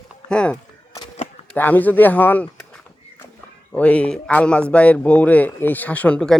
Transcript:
হ্যাঁ, তা আমি যদি এখন ওই আলমাস ভাইয়ের বউরে এই শাসনটুকা।